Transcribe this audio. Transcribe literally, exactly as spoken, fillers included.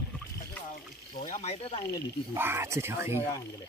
哇，这条黑鱼。